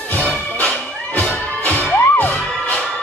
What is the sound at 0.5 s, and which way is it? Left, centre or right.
Music, left.